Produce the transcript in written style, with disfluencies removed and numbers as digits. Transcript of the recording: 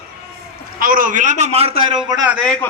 ಅವರು ವಿಳಂಬ ಮಾಡ್ತಾ ಇರೋದು ಕೂಡ ಅದೇ.